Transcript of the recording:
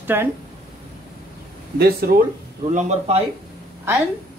Understand this rule, rule number 5, and